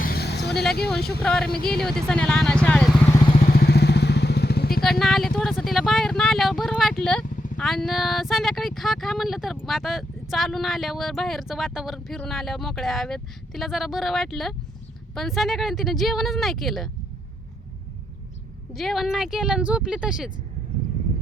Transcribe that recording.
सोनीला घेऊन शुक्रवारी मी गेली होती सन्याला आणा शाळेत. तिकडनं आले, थोडंसं तिला बाहेर आल्यावर बरं वाटलं. आणि संध्याकाळी खा खा म्हणलं तर आता चालून आल्यावर, बाहेरचं वातावरण फिरून आल्यावर, मोकळ्या हवेत तिला जरा बरं वाटलं. पण संध्याकाळी तिनं जेवणच नाही केलं, जेवण नाही केलं आणि झोपली तशीच.